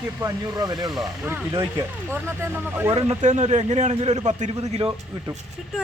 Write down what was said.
ഇപ്പോൾ 500 രൂപ വിലയുള്ളതാണ് ഒരു കിലോയ്ക്ക്. ഒരെണ്ണത്തെ നമുക്ക് ഒരെണ്ണത്തേന്ന് ഒരു എങ്ങനെയാണെങ്കിലും ഒരു 10-20 കിലോ കിട്ടും. കിട്ടും.